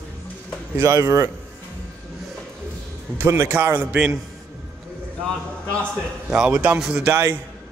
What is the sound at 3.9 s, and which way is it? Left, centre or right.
Speech, centre.